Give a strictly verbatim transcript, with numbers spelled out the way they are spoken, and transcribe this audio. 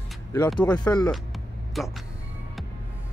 Et la tour Eiffel, là.